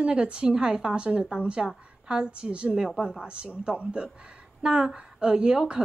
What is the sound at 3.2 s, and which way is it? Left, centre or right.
Speech, right.